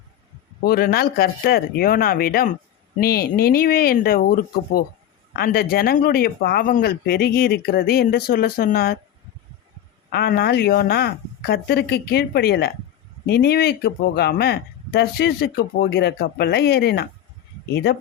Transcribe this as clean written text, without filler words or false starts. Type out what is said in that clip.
ஒரு நாள் கர்த்தர் யோனாவிடம், நீ நினிவே என்ற ஊருக்கு போ, அந்த ஜனங்களுடைய பாவங்கள் பெருகி இருக்கிறது என்று சொல்ல சொன்னார். ஆனால் யோனா கர்த்தருக்கு கீழ்ப்படியலை. நினிவேக்கு போகாமல் தர்ஷீசுக்கு போகிற கப்பலில் ஏறினான். இதை